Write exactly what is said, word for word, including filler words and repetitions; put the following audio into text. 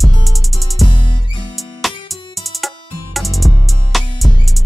(no speech)